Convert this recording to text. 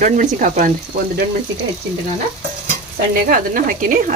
ದೊಡ್ಡ ಮೆಣ್ಸಿನ್ಕಾಯಿ ಹಾಕೊಳ್ಳೋಣ. ಒಂದು ದೊಡ್ಡ ಮೆಣ್ಸಿನ್ಕಾಯಿ ಹೆಚ್ಚಿನ್ರಿ ನಾನು ಸಣ್ಣಗೆ, ಅದನ್ನು ಹಾಕಿನಿ.